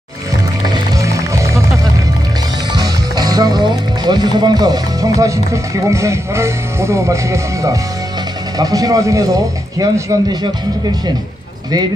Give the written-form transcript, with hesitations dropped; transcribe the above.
이상으로 원주소방서 청사 신축 기공식 행사를 모두 마치겠습니다. 바쁘신 와중에도 귀한 시간 내시어 참석해주신 내일.